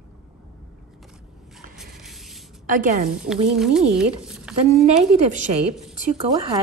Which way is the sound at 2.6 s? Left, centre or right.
Right.